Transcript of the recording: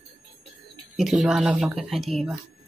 Etu lua olop olop ke khai thakiba.